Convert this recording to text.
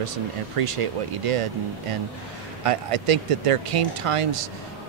And appreciate what you did. And I think that there came times.